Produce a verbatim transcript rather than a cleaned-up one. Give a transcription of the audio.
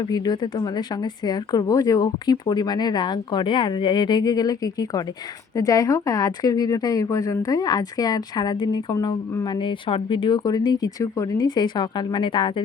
ভিডিওতে তোমাদের সঙ্গে শেয়ার করব যে ও কী পরিমাণে রাগ করে আর রেগে গেলে কী কী করে। তো যাই হোক, আজকের ভিডিওটা এই পর্যন্তই। আজকে আর সারাদিনই কোনো মানে শর্ট ভিডিও করিনি, কিছু করিনি। সেই সকাল মানে তাড়াতাড়ি।